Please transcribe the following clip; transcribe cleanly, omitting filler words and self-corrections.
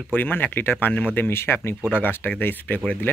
পরিমাণ 1 লিটার পানির মধ্যে মিশিয়ে আপনি পুরো গাছটাকে স্প্রে করে দিলেন।